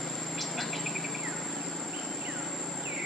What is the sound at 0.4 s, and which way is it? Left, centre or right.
Cricket, centre.